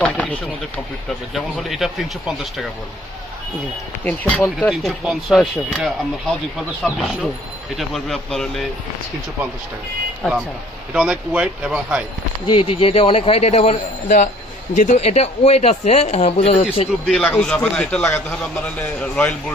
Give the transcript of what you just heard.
3500-র মধ্যে কমপ্লিট হবে। যেমন হলে এটা 350 টাকা পড়বে। জি, 350। এটা 350। 600। এটা আপনার হাউজিং পড়বে 2600, এটা পড়বে আপনার হলে 350 টাকা। এটা অনেক ওয়েট এবং হাই। জি, এটা অনেক হাইট। এটা আবার যেহেতু এটা ওয়েট আছে, হ্যাঁ, বোঝা যাচ্ছে। স্ক্রুপ দিয়ে লাগানো যাবে না, এটা লাগাতে হবে আপনার হলে রয়্যাল।